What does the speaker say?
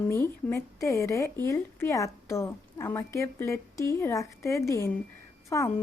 Mettere il piatto. আমাকে প্লেটটি রাখতে দিন।